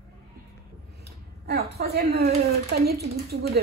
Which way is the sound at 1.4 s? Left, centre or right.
Right.